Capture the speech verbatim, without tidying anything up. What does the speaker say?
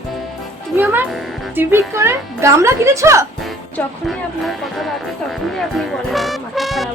তুমি আমার টিভি করে গামলা কিনেছ? যখনই আপনার কথা ভাবি তখনই আপনি বলেন আমার মাথা খারাপ।